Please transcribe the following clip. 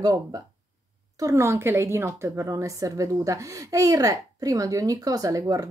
Gobba. Tornò anche lei di notte per non esser veduta, e il re, prima di ogni cosa, le guardò.